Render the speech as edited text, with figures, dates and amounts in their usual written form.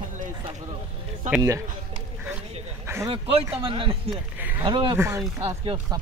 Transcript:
हमें कोई तमन्ना नहीं है, भरो है पानी सांस के।